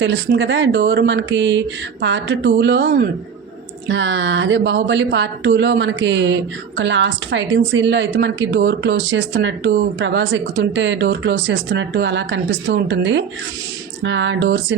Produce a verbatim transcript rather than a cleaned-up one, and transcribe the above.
తెలుస్తుంది కదా, డోర్ మనకి పార్ట్ టూలో, అదే బాహుబలి పార్ట్ టూలో మనకి ఒక లాస్ట్ ఫైటింగ్ సీన్లో అయితే మనకి డోర్ క్లోజ్ చేస్తున్నట్టు, ప్రభాస్ ఎక్కుతుంటే డోర్ క్లోజ్ చేస్తున్నట్టు అలా కనిపిస్తూ ఉంటుంది డోర్ సీన్.